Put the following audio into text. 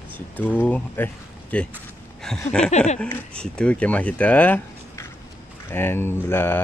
Situ, okey. Situ kemah kita. And belah.